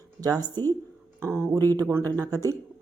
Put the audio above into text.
ಜಾಸ್ತಿ ಉರಿ ಇಟ್ಕೊಂಡ್ರೆ ಏನಾಕತಿ.